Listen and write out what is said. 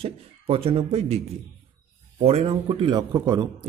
95 degree. পরের অঙ্কটি লক্ষ্য করো।